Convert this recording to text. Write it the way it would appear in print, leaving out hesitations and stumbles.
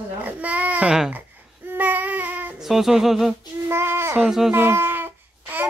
손, 손, 손, 손. 손, 손, 손.